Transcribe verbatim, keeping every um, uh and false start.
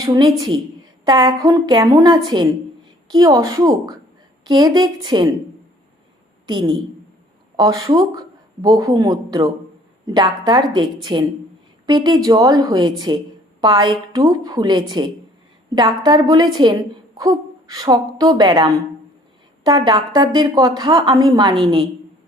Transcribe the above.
শুনেছি। তা এখন কেমন আছেন? কি অসুখ? কে দেখছেন? তিনি: অসুখ বহুমূত্র, ডাক্তার দেখছেন। পেটে জল হয়েছে, পা একটু ফুলেছে। ডাক্তার বলেছেন খুব শক্ত ব্যায়াম। তা ডাক্তারদের কথা আমি মানি নে।